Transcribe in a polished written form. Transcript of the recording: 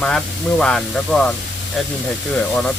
มาร์ทเมื่อวานแล้วก็แอดมินไทเกอร์ออน